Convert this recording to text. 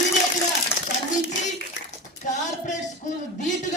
Immediate గా స్పందించి corporate school ధీటుగా.